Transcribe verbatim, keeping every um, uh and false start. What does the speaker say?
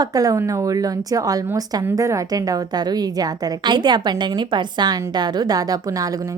పక్కల ఉన్న ఊళ్ళోంచి ఆల్మోస్ట్ అందరూ అటెండ్ అవుతారు ఈ జాతరకి. అయితే ఆ పండగని పర్సా అంటారు. దాదాపు నాలుగు నుంచి.